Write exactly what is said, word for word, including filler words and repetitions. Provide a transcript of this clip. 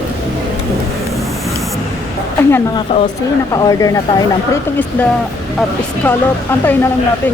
Ayan mga ka-O C, naka-order na tayo ng pritong isda at scallop. Antayin na lang natin.